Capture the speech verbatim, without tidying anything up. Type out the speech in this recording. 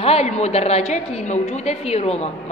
المدرجات الموجودة في روما.